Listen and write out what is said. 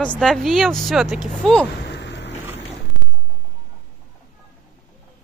Раздавил все-таки. Фу!